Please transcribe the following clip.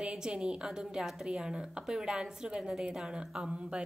രജനി, അതും രാത്രിയാണ്. അപ്പോൾ ഇവിടെ ആൻസർ വരുന്നത് ഏതാണ്? അംബരം.